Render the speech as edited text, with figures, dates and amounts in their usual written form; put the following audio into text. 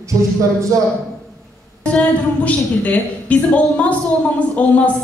Çocuklarımıza Personel durum bu şekilde. Bizim olmazsa olmamız olmaz.